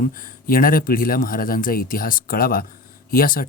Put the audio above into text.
येणाऱ्या पिढीला महाराजांचा इतिहास कळावा यासाठी.